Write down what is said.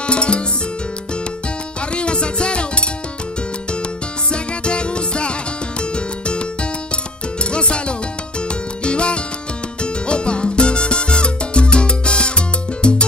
Arriba, salsero. Sé que te gusta. Gózalo. Iván. Opa.